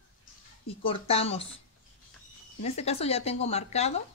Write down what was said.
Y cortamos. En este caso ya tengo marcado.